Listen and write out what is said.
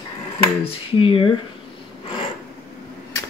Is here.